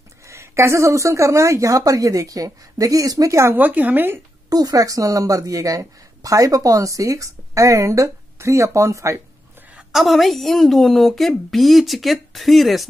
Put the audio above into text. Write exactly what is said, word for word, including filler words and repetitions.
कैसे सोल्यूशन करना है, यहां पर ये देखिए, देखिए इसमें क्या हुआ कि हमें to fractional number दिए गए, five upon six and three upon five. अब हमें इन दोनों के बीच के थ्री रेशनल।